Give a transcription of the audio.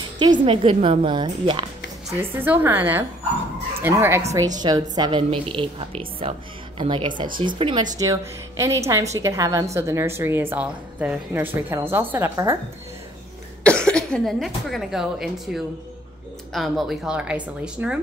There's my good mama. Yeah. So this is Ohana, and her x-rays showed 7, maybe 8 puppies. So, and like I said, she's pretty much due anytime she could have them. So the nursery kennel is all set up for her. And then next we're gonna go into what we call our isolation room.